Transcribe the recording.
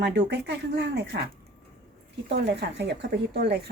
มาดูใกล้ๆข้างล่างเลยค่ะ ที่ต้นเลยค่ะ ขยับเข้าไปที่ต้นเลยค่ะ